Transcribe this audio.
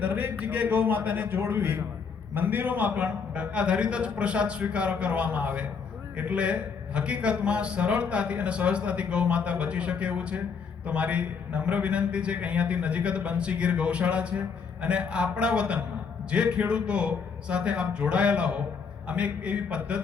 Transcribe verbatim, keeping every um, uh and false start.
દરેક જગ્યાએ ગૌ માતાને જોડવી, મંદિરોમાં પણ ગાય આધારિત જ પ્રસાદ સ્વીકાર કરવામાં આવે, એટલે હકીકતમાં સરળતાથી અને સહજતાથી ગૌ માતા બચી શકે એવું છે. તો મારી નમ્ર વિનંતી છે કે અહીંયાથી નજીક જ બંસીગીર ગૌશાળા છે અને આપણા વતનમાં જે ખેડૂતો સાથે આપ જોડાયેલા હો, અમે એક એવી પદ્ધતિ.